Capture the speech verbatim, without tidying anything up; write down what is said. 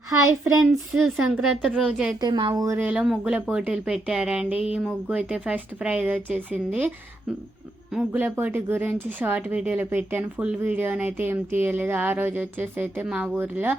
Hi friends, Sankranti రోజు అయితే మా ఊరిలో ముగ్గుల పోటీలు పెట్టారండి. ఈ ముగ్గు అయితే ఫస్ట్ ప్రైజ్ వచ్చేసింది. ముగ్గుల పోటీ గురించి షార్ట్ వీడియోలో పెట్టాను, ఫుల్ వీడియోనైతే ఏం తీయలేదు. ఆ రోజు వచ్చేసి అయితే మా ఊరిలో.